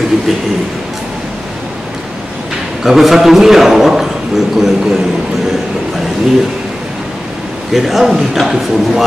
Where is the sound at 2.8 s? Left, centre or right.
Centre.